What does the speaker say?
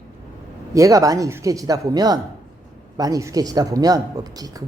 얘가 많이 익숙해지다 보면 뭐 그